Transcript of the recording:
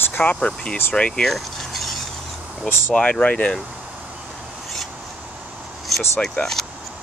This copper piece right here will slide right in, just like that.